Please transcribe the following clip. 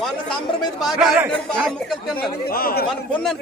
మన సంబరం మీద బాగా ఆడినారు, బాగా ముక్కలు తిన్నారు. మన పున్నానికి.